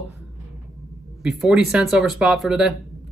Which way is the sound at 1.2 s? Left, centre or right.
Centre.